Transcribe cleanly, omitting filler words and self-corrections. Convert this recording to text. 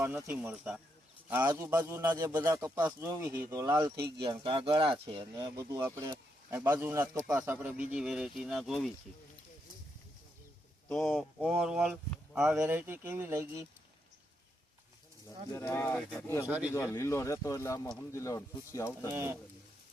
નથી મળતા. આ આજુબાજુના જે બધા કપાસ જોવી છે તો લાલ થઈ ગયા ને કાં ગળા છે અને બધું આપણે આ બાજુના જ કપાસ આપણે બીજી વેરાયટીના જોવી છે. તો ઓવરઓલ આ વેરાયટી કેવી લાગી? અત્યારે સુધી જો લીલો રહેતો એટલે આમાં સમજી લેવાનું ખુશી આવતા. અને.